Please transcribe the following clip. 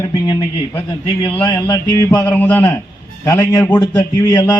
இருப்பீங்க இன்னைக்கு. டிவி எல்லாம் டிவி பார்க்குறவங்க தானே. கலைஞர் கொடுத்த டிவி எல்லாம்.